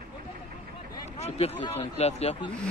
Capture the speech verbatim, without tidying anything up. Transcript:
شبيخ كان ثلاث ياخلي.